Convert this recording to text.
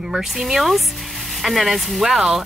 Mercy Meals. And then as well